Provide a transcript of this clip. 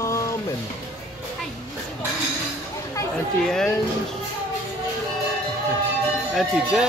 And Auntie Ange, Auntie Jen.